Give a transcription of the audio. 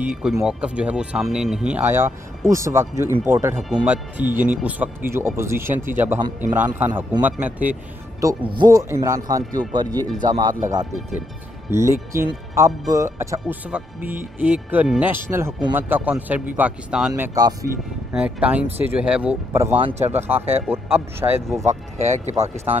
कोई मौक़िफ़ जो है वो सामने नहीं आया। उस वक्त जो इम्पोर्टेड हुकूमत थी, यानी उस वक्त की जो अपोजिशन थी, जब हम इमरान खान हुकूमत में थे तो वो इमरान खान के ऊपर ये इल्ज़ामात लगाते थे। लेकिन अब अच्छा, उस वक्त भी एक नेशनल हुकूमत का कॉन्सेप्ट भी पाकिस्तान में काफ़ी टाइम से जो है वो परवान चढ़ रहा है और अब शायद वो वक्त है कि पाकिस्तान।